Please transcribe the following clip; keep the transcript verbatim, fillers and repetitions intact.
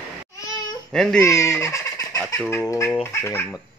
Nendi? Aduh, pengen.